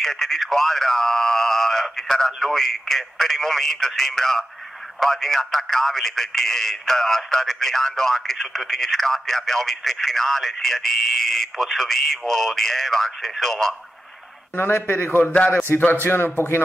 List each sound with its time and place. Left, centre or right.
0.0 s speech: centre
14.6 s a man's voice: left